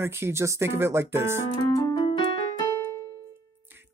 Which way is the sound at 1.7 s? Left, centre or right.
Left.